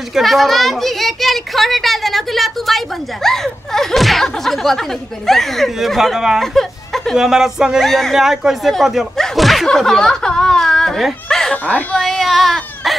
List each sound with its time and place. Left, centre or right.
0.1 s a woman's voice: centre
6.4 s speech: centre
7.2 s speech: centre
7.8 s a woman's voice: centre
11.5 s speech: centre
12.0 s speech: centre